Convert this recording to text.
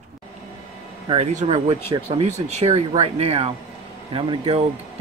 All right, these are my wood chips. I'm using cherry right now, and I'm going to go